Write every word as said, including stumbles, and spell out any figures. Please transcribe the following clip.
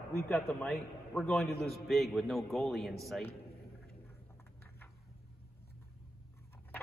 We've got the might. We're going to lose big with no goalie in sight.